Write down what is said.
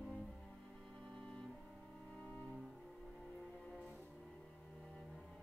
(no speech)